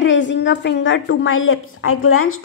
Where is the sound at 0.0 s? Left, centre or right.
Left.